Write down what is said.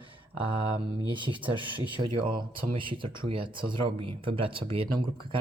Jeśli chcesz, jeśli chodzi o co myśli, co czuje, co zrobi, wybrać sobie jedną grupkę kart.